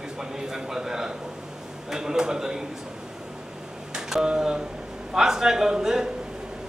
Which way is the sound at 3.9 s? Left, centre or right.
Centre.